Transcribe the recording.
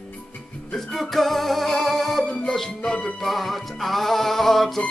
This book of the law should not depart out of.